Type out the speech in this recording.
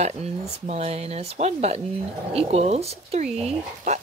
Buttons minus 1 button equals 3 buttons.